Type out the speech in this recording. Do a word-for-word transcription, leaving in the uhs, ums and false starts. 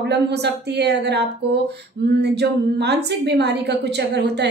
हो सकती है। अगर आपको जो मानसिक बीमारी का कुछ अगर होता है।